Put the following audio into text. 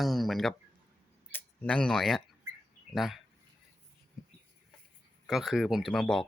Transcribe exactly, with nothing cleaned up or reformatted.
เหมือนกับ นั่งหงอยอะนะ ก็คือผมจะมาบอก